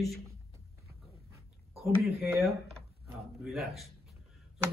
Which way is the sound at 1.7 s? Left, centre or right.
Centre.